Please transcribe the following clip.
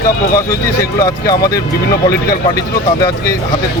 প্রকাশ হয়েছে সেগুলো আজকে আমাদের বিভিন্ন পলিটিক্যাল পার্টি ছিল, তাদের আজকে হাতে।